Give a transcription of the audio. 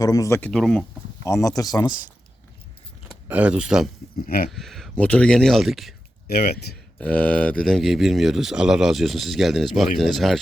Motorumuzdaki durumu anlatırsanız. Evet ustam. Motoru yeni aldık. Evet. Dediğim gibi bilmiyoruz. Allah razı olsun, siz geldiniz, baktınız her